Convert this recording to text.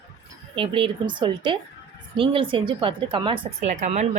எப்படி இருக்குன்னு சொல்லிட்டு நீங்கள் செஞ்சு பார்த்துட்டு கமெண்ட் செக்ஷனில் கமெண்ட்.